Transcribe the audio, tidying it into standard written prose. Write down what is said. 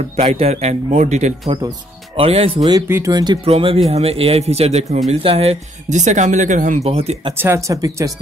Brighter and more detail photos. और guys, Huawei P20 Pro में भी हमें AI feature देखने को मिलता है, जिससे काम लेकर हम बहुत ही अच्छा अच्छा पिक्चर्स।